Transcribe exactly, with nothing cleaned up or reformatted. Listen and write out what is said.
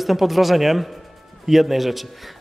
Jestem pod wrażeniem jednej rzeczy.